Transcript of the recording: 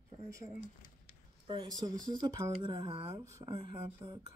For eyeshadow. Alright, so this is the palette that I have. I have the